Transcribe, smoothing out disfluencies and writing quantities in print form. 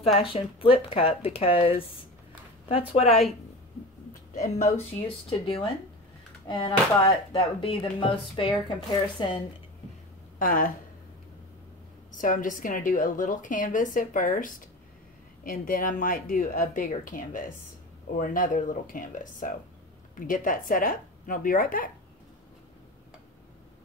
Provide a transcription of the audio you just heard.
Fashioned flip cup because that's what I am most used to doing, and I thought that would be the most fair comparison. So I'm just going to do a little canvas at first, and then I might do a bigger canvas or another little canvas. So get that set up, and I'll be right back.